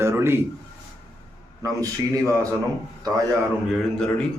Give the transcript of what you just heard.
அருளி நம் ஸ்ரீனிவாசனும் தாயாரும் எழுந்தருளி.